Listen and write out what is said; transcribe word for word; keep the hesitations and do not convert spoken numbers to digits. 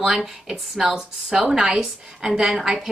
One. It smells so nice. And then I picked